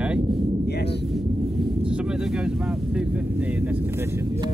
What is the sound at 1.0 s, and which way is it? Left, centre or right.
Speech, centre.